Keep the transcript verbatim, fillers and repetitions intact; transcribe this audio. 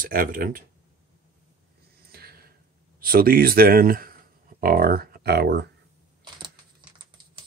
Evident. So these then are our